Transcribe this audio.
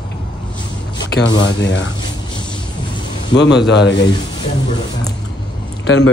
क्या बात है यार, बहुत मज़ेदार है गाइस। 10।